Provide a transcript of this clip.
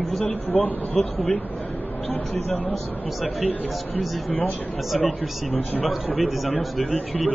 Vous allez pouvoir retrouver toutes les annonces consacrées exclusivement à ces véhicules-ci. Donc on va retrouver des annonces de véhicules hybrides.